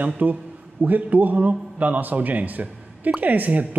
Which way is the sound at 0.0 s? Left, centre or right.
Right.